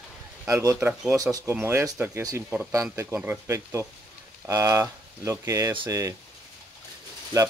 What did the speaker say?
Algo otras cosas como esta que es importante con respecto a lo que es la